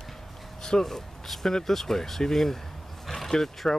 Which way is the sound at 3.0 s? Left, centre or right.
Centre.